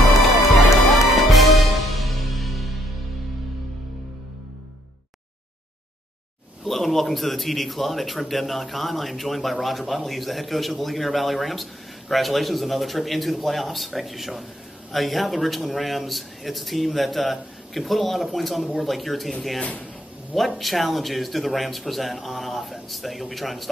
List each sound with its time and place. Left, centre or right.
1.1 s music: centre
6.6 s a man's voice: centre
19.6 s speech: left
20.3 s a man's voice: centre